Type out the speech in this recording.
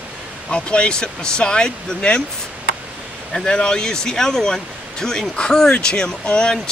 I'll place it beside the nymph, and then I'll use the other one to encourage him on.